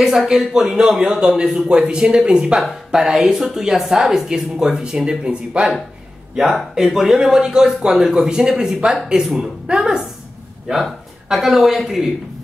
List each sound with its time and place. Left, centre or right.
0.0 s a woman's voice: centre
6.7 s a woman's voice: centre
9.2 s speech: centre
9.7 s a woman's voice: centre
10.7 s speech: centre